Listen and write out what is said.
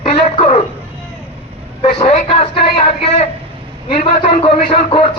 Delete করুন। তো সেই কাজটাই আজকে নির্বাচন কমিশন করছে।